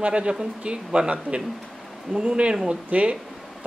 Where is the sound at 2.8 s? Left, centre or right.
Right.